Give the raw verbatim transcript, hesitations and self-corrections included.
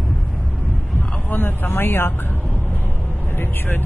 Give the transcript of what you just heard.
А вон это маяк. Или что это?